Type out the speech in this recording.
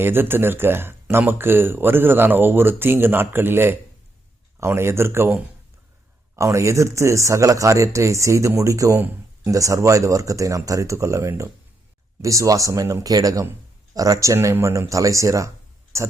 எதிர்த்து நிற்க நமக்கு வருகிறதான ஒவ்வொரு தீங்கு நாட்களிலே அவனை எதிர்க்கவும், அவனை எதிர்த்து சகல காரியத்தை செய்து முடிக்கவும் இந்த சர்வாயுத வர்க்கத்தை நாம் தரித்து கொள்ள வேண்டும். விசுவாசம் என்னும் கேடகம், இரட்சணியம் என்னும் தலைசீரா.